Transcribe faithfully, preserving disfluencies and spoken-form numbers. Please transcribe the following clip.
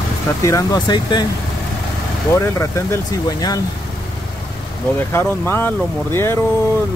Está tirando aceite por el retén del cigüeñal. Lo dejaron mal, lo mordieron.